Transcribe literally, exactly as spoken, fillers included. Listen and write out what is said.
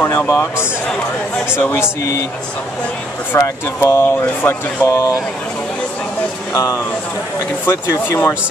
Cornell box. So we see refractive ball, reflective ball. Um, I can flip through a few more.